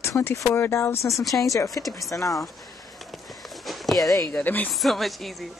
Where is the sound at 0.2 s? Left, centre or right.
Left.